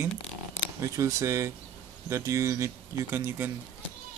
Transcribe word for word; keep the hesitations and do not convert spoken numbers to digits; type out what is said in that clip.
Which will say that you need you can you can.